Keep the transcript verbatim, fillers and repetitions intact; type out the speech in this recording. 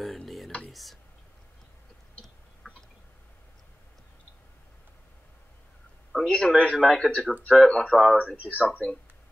Burn the enemies. I'm using Movie Maker to convert my files into something.